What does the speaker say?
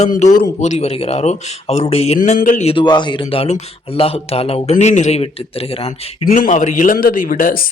தினம்தோறும் ஓதி வருகிறாரோ அவருடைய எண்ணங்கள் எதுவாக இருந்தாலும் அல்லாஹு தாலா உடனே நிறைவேற்றி தருகிறான். இன்னும் அவர் இழந்ததை விட.